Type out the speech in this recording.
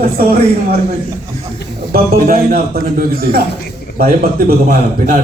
Sorry, മാറിപ്പോയി. പിന്നെ അതിനർത്ഥം കണ്ടുപിടിച്ചിട്ട് ഭയം, ഭക്തി, ബഹുമാനം. പിന്നെ.